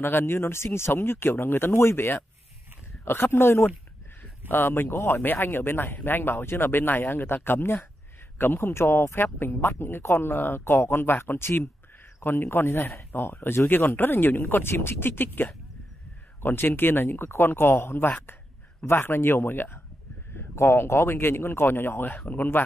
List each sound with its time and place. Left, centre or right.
0.0 s speech: left
5.2 s speech: left
16.4 s speech: left